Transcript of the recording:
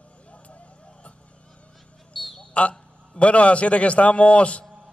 Bueno, así es de que estamos.